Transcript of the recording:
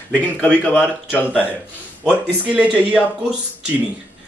लेकिन कभी कभार चलता है। और इसके लिए चाहिए आपको चीनी।